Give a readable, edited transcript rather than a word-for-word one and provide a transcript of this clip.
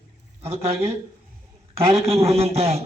ಅದಕ್ಕಾಗಿ ಕಾರ್ಯಕ್ರಮ ಬಂದಂಥ.